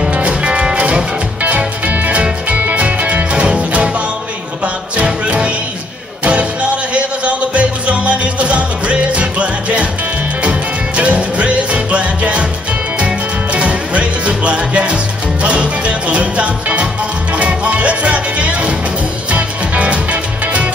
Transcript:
About temperate ease, but it's not a heavens on the papers on my knees, 'cause I'm a crazy black cat, just a crazy black cat, crazy black cats. I love to dance on the top. Let's rock again.